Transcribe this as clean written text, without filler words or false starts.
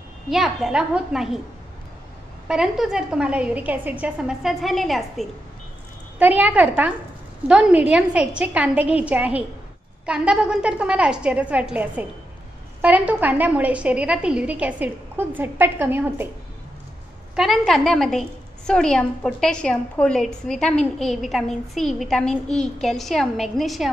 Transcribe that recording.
या आपल्याला होत नाही. परंतु जर तुम्हाला युरिक ॲसिडच्या समस्या झालेल्या असतील तर याकरता 2 मीडियम साईजचे कांदे घ्यायचे आहे. कांदा बघून तर तुम्हाला आश्चर्यच वाटले असेल, परंतु कांद्यामुळे शरीरातील युरिक ॲसिड खूप झटपट कमी होते, कारण कांद्यामध्ये sodium, potassium, folates, vitamin A, vitamin C, vitamin E, calcium, magnesium.